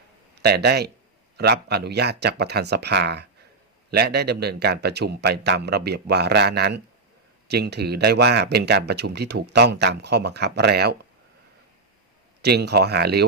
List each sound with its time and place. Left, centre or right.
0.3 s speech: right
12.4 s speech: right